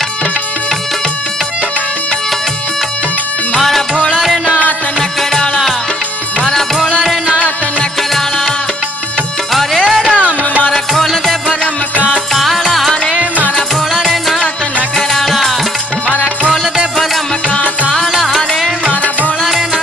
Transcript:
मारा भोला रे नाथ नकराला, मारा भोला रे नाथ नकराला। अरे राम मारा खोल दे भरम का ताला रे, मारा भोला रे नाथ नकराला, मारा खोल दे भरम का ताला रे, मारा भोला रे।